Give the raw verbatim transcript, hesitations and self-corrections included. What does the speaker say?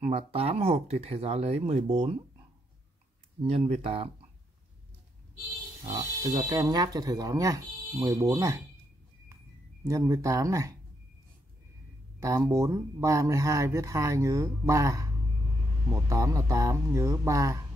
Mà tám hộp thì thầy giáo lấy mười bốn nhân với tám. Đó, bây giờ các em nháp cho thầy giáo nhé. mười bốn này nhân với tám này. tám bốn ba mươi hai viết hai nhớ ba, một tám là tám nhớ ba.